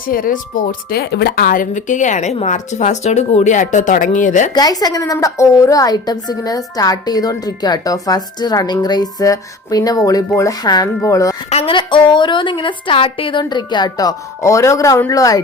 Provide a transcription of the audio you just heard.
ചെറിയ sports day ഇവിടെ ആരംഭിക്കുകയാണ്. മാർച്ച് ഫാസ്റ്റോട് കൂടിയാട്ടോ തുടങ്ങിയത്. ഗൈസ്, അങ്ങനെ നമ്മുടെ ഓരോ ഐറ്റംസ് ഇങ്ങനെ സ്റ്റാർട്ട് ചെയ്തോണ്ടിരിക്കുക കേട്ടോ. First running race, പിന്നെ volleyball, hand ball, അങ്ങനെ ഓരോന്നിങ്ങനെ സ്റ്റാർട്ട് ചെയ്തോണ്ടിരിക്കുക കേട്ടോ ഓരോ ഗ്രൗണ്ടിലും.